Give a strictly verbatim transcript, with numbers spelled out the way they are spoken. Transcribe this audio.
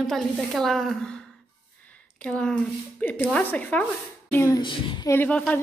Ali daquela... Aquela... É pilastra que fala? Meninas, ele vai fazer.